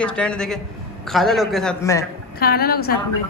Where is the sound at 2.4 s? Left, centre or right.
Left.